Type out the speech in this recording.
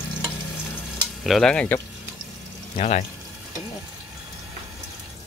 Lửa lớn hơn chút. Nhỏ lại.